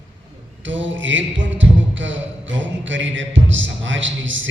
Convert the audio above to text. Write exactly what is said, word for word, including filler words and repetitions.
તો એ પણ થોડુંક ગૌણ કરીને પણ સમાજની.